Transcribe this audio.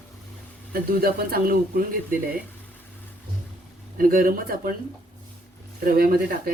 दूध आपण चांगलं उकळून घेतलेलं आहे आणि गरमच आपण रव्यामध्ये टाकायचं.